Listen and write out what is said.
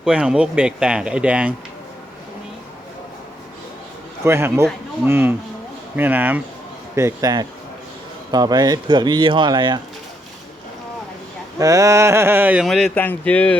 กล้วยหักมุกเบรกแตกไอ้แดง ตรงนี้ กล้วยหักมุก แม่น้ำเบรกแตก ต่อไปไอ้เผือกนี่ยี่ห้ออะไรอ่ะ พ่ออะไรดีอะ เออยังไม่ได้ตั้งชื่อ